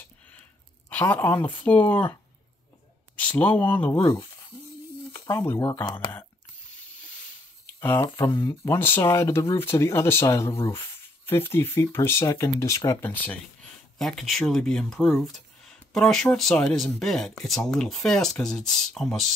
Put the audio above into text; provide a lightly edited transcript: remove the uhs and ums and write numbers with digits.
Hot on the floor, slow on the roof. Could probably work on that. From one side of the roof to the other side of the roof, 50 feet per second discrepancy. That could surely be improved. But our short side isn't bad. It's a little fast because it's almost